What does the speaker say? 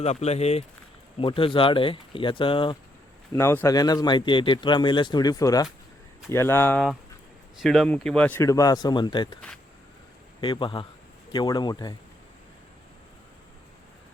आपलं हे मोठं झाड आहे, याचं नाव सगळ्यांनाच माहिती आहे, टेट्रामेलस न्युडिफ्लोरा. याला शिडम किंवा शिडबा असं म्हणतायत. हे पहा केवढं मोठं आहे.